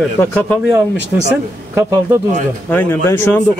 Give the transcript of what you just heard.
Evet, bak kapalıya almıştın sen. Kapalıda durdu. Aynen. Ben şu anda